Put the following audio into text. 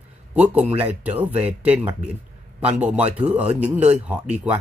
Cuối cùng lại trở về trên mặt biển. Toàn bộ mọi thứ ở những nơi họ đi qua.